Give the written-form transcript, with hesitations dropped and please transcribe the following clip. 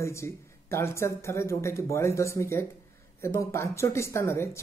ରହିଛି ତାଳଚେର ଠାରେ, ଯେଉଁଟାକି 42.1 ଏବଂ 5ଟି ସ୍ଥାନରେ।